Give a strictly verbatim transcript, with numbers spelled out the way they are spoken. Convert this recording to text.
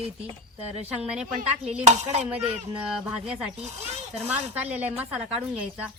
होती. तर शेंगदाणे पण टाकलेले मी कढईमध्ये न- भाजण्यासाठी. तर माझं चाललेलं आहे मसाला काढून घ्यायचा.